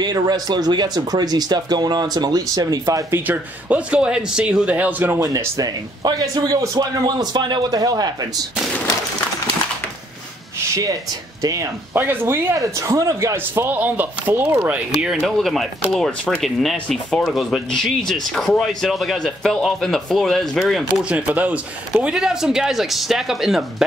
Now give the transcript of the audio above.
Wrestlers. We got some crazy stuff going on, some Elite 75 featured. Let's go ahead and see who the hell's going to win this thing. Alright, guys, here we go with swipe number one. Let's find out what the hell happens. Shit. Damn. Alright, guys, we had a ton of guys fall on the floor right here, and don't look at my floor, it's freaking nasty farticles, but Jesus Christ, at all the guys that fell off in the floor, that is very unfortunate for those. But we did have some guys like stack up in the